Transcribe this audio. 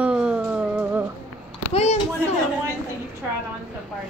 One of the ones that you've tried on so far.